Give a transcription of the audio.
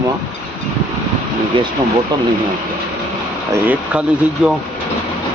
ગેસનો બોટલ નહીં આવતો. એક ખાલી થઈ ગયો.